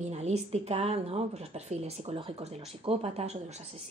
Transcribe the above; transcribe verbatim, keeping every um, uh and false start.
Criminalística, ¿no? Pues los perfiles psicológicos de los psicópatas o de los asesinos.